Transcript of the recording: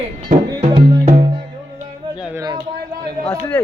असू दे.